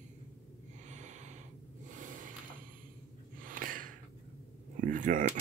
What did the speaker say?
We've got